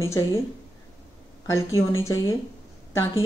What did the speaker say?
चाहिए, हल्की होनी चाहिए, ताकि।